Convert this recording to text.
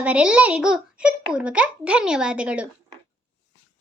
ಅವರೆಲ್ಲರಿಗೂ ಹೃತ್ಪೂರ್ವಕ ಧನ್ಯವಾದಗಳು.